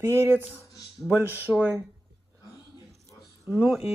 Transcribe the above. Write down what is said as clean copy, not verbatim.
Перец большой. Ну и